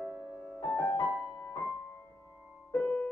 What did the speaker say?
(no speech)